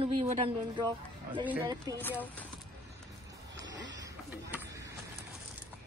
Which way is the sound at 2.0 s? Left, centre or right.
Centre.